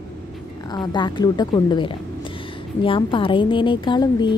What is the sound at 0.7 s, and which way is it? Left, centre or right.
A woman's voice, centre.